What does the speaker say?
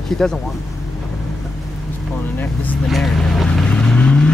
He doesn't want. He's pulling this is the narrative.